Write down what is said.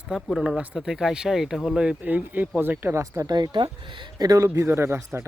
পুরানো রাস্তা থেকে আইসা এটা হলো এই প্রজেক্টের রাস্তাটা, এটা হলো ভিতরের রাস্তাটা।